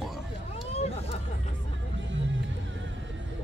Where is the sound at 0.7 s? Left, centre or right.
Left.